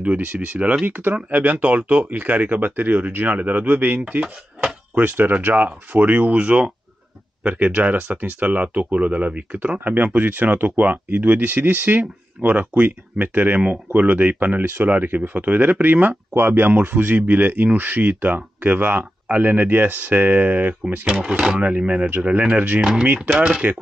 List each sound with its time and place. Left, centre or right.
0.0 s speech: right
21.1 s speech: centre
21.5 s speech: right
22.8 s speech: centre